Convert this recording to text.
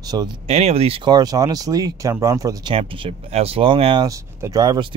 So any of these cars honestly can run for the championship as long as the drivers do.